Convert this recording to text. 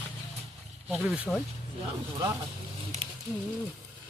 Mangkri bisoi.